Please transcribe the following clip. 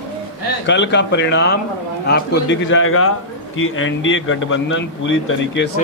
कल का परिणाम आपको दिख जाएगा कि एनडीए गठबंधन पूरी तरीके से।